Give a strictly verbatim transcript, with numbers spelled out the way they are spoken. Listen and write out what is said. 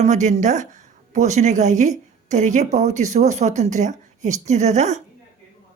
ಧರ್ಮದಿಂದ ಪೋಷಣೆಗಾಗಿ ತೆರಿಗೆ ಪಾವತಿಸುವ ಸ್ವಾತಂತ್ರ್ಯ. ಎಷ್ಟನೇದದ?